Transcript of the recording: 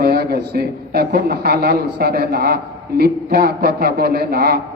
হয়ে গেছে, এখন হালাল ছাড়ে না, মিথ্যা কথা বলে না।